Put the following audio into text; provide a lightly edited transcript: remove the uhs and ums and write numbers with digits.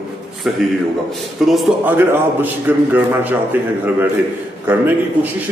सही ही होगा। तो दोस्तों, अगर आप वशीकरण करना चाहते हैं घर बैठे, करने की कोशिश।